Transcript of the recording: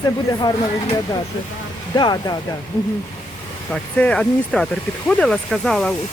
Це буде гарно виглядати. Да. Угу. Так, це адміністратор підходила, сказала.